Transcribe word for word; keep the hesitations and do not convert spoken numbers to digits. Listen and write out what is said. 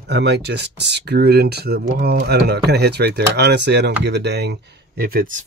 I might just screw it into the wall. I don't know. It kinda hits right there. Honestly, I don't give a dang if it's